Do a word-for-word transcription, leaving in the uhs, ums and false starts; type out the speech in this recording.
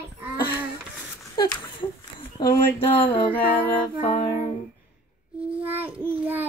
Oh, MacDonald had a farm. E I E I.